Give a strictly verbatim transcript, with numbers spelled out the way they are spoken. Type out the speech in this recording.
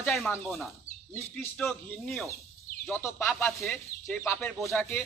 লজ্জায় মানব না। নিকৃষ্ট ঘৃণ্য যত পাপ আছে সেই পাপের বোঝাকে।